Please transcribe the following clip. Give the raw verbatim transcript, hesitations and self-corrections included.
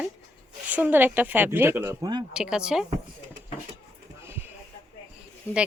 সুন্দর একটা ফ্যাব্রিক। দুইটা কালার আপু, হ্যাঁ। ঠিক আছে।